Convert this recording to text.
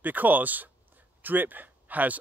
Because drip has